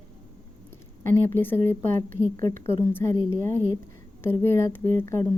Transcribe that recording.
आणि आपले सगळे पार्ट हे कट करून झालेले आहेत. तर वेळात वेळ काढून.